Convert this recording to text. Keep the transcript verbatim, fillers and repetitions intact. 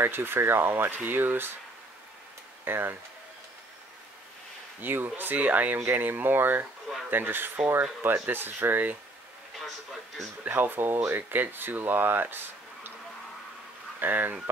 To figure out on what to use, and you see I am getting more than just four, but this is very helpful. It gets you lots, and.